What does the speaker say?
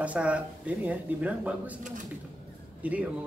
Rasa ini ya, dibilang bagus seneng gitu. Jadi emang.